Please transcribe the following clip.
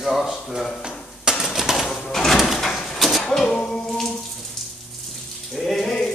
Exhaust. Hello. Hey, hey, hey.